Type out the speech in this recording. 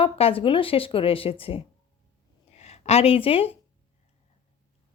কাজগুলো শেষ করে এসেছি। আর এই যে।